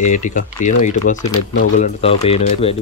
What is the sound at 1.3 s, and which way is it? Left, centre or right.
Speech, centre.